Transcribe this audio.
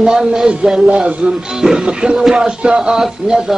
Nemize lazım. Mıkın vaşta at ne.